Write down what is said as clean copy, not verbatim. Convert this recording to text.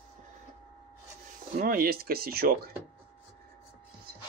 Но есть косячок.